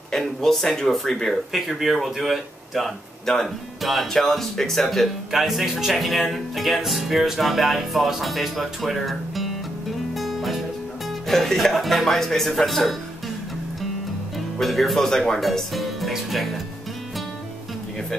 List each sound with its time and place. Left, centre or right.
0.1 s speech: centre
10.1 s music: centre
11.2 s speech: centre
14.6 s speech: centre
15.4 s music: centre